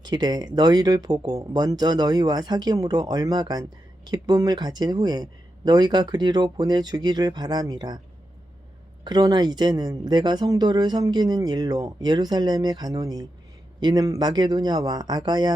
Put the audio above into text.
길에 너희를 보고 먼저 너희와 사귐으로 얼마간 기쁨을 가진 후에 너희가 그리로 보내주기를 바람이라. 그러나 이제는 내가 성도를 섬기는 일로 예루살렘에 가노니 이는 마게도냐와 아가야.